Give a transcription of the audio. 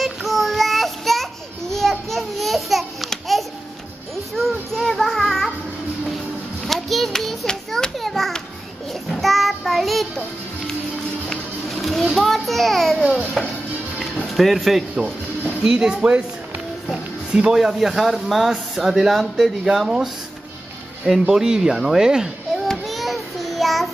Con este y aquí dice, es sube baja. Aquí dice sube baja. Y está palito. Y bote de luz. Perfecto. Y después, si voy a viajar más adelante, digamos, en Bolivia, ¿no es? En Bolivia.